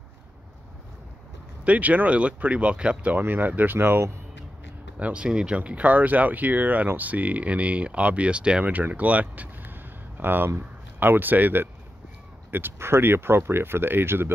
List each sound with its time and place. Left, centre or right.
1.6 s speech: right
3.2 s speech: right
4.9 s speech: centre; by 14.3 s right